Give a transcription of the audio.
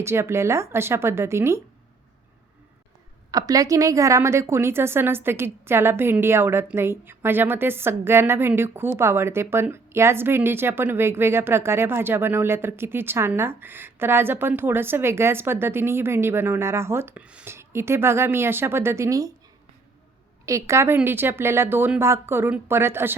आपल्याला अशा पद्धतीने. आपल्या की नाही घरामध्ये कुणीच असं नसतं की ज्याला भेंडी आवडत नाही. माझ्या मते सगळ्यांना भेंडी खूप आवडते, पण याच भेंडीची आपण वेगवेगळ्या प्रकारे भाज्या बनवल्या तर किती छान ना. तर आज आपण थोडंसं वेगळ्याच पद्धतीने ही भेंडी बनवणार आहोत. इथे बघा, मी अशा पद्धतीने एका भेंडीचे आपल्याला दोन भाग करून परत अशा.